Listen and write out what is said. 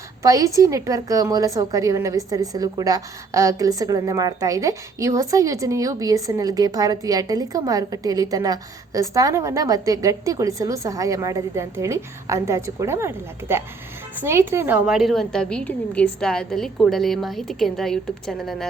5G network ಮೂಲಸೌಕರ್ಯವನ್ನು ವಿಸ್ತರಿಸಲು ಕೂಡ ಕೆಲಸಗಳನ್ನು ಮಾಡ್ತಾ ಇದೆ. ಈ ಹೊಸ ಯೋಜನೆಯು ಬಿಎಸ್ಎನ್ಎಲ್ಗೆ ಭಾರತೀಯ ಟೆಲಿಕಾಂ ಮಾರುಕಟ್ಟೆಯಲ್ಲಿ ತನ್ನ ಸ್ಥಾನವನ್ನು ಮತ್ತೆ ಗಟ್ಟಿಗೊಳಿಸಲು ಸಹಾಯ ಮಾಡಲಿದೆ ಅಂತ ಹೇಳಿ ಅಂದಾಜು ಕೂಡ ಮಾಡಲಾಗಿದೆ. ಸ್ನೇಹಿತರೆ, ನಾವು ಮಾಡಿರುವಂಥ ವಿಡಿಯೋ ನಿಮಗೆ ಇಷ್ಟ ಆದಲ್ಲಿ ಕೂಡಲೇ ಮಾಹಿತಿ ಕೇಂದ್ರ ಯೂಟ್ಯೂಬ್ ಚಾನಲನ್ನು.